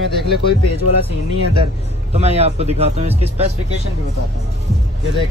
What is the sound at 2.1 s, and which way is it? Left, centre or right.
Speech, right.